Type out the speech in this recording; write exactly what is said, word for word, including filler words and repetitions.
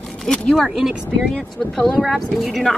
If you are inexperienced with polo wraps and you do not